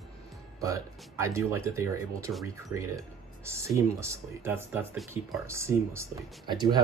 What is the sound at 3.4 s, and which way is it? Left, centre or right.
Speech, centre.